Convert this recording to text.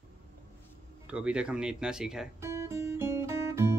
तो अभी तक हमने इतना सीखा है।